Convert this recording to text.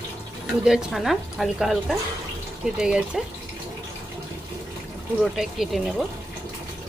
দুধের ছানা হালকা হালকা কেটে গেছে, পুরোটাই কেটে নেব।